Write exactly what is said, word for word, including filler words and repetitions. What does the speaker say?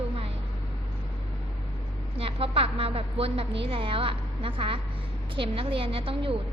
ดูใหม่ เนี่ยพอปักมาแบบวนแบบนี้แล้วอะนะคะ เข็มนักเรียนเนี่ยต้องอยู่